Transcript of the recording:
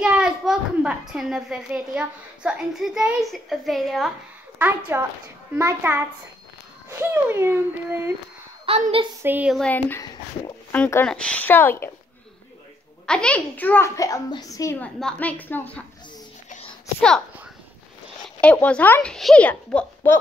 Guys, welcome back to another video. So in today's video, I dropped my dad's helium balloon on the ceiling. I'm gonna show you. I didn't drop it on the ceiling, that makes no sense. So, it was on here. What?